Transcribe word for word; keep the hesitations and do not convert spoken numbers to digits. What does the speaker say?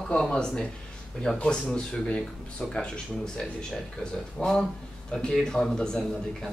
Alkalmazni. Ugye a koszinusz függvényünk szokásos mínusz egy és egy között van, a kétharmad az n-ediken.